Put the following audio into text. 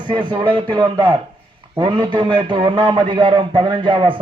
இயேசு உலகத்தில் வந்தார். 1 தீமோத்தேயு 1ஆம் அதிகாரம் 15ஆம் வசனம்.